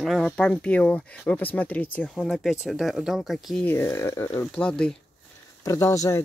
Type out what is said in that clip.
Помпео. Вы посмотрите, он опять дал какие плоды. Продолжает.